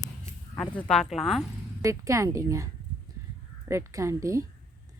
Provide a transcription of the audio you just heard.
அடுத்தது பார்க்கலாம். Red கேண்டிங்க, red candy.